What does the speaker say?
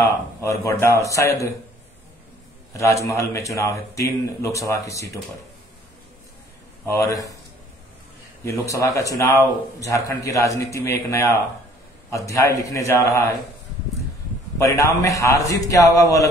और गोड्डा और शायद राजमहल में चुनाव है, 3 लोकसभा की सीटों पर। और ये लोकसभा का चुनाव झारखंड की राजनीति में एक नया अध्याय लिखने जा रहा है। परिणाम में हार जीत क्या होगा वो अलग।